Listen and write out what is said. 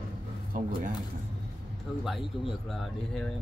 Không gửi ai cả. Thứ bảy chủ nhật là đi theo em.